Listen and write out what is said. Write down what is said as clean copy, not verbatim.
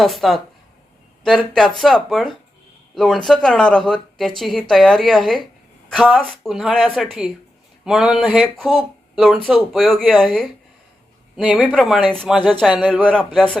असतात, तर त्याचं आपण लोणचं करणार आहोत. त्याची ही तयारी आहे खास उन्हाळ्यासाठी, म्हणून हे खूप लोणचं उपयोगी आहे. नेहमीप्रमाणेच माझ्या चॅनलवर आपल्या.